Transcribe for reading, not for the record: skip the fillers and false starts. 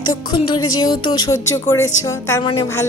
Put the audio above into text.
এতক্ষণ ধরে যেহেতু সহ্য করেছো, তার মানে ভালো।